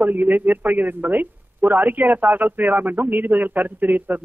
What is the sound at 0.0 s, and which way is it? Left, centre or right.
A man's voice, right.